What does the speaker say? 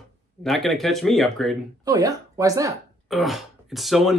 Not gonna catch me upgrading. Oh yeah? Why's that? Ugh, it's so